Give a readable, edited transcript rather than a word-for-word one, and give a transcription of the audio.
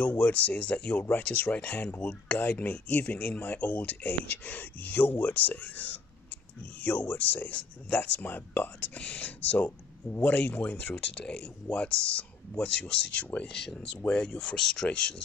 Your word says that your righteous right hand will guide me even in my old age. Your word says, that's my but. So what are you going through today? What's your situations? Where are your frustrations?